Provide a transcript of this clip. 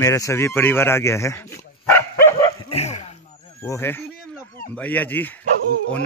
मेरा सभी परिवार आ गया है। वो है भैया जी।